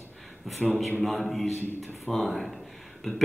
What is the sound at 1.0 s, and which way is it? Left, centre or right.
A man's voice, centre.